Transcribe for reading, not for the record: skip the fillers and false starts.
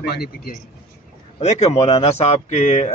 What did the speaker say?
बानी PTI। देखिए, मौलाना साहब के।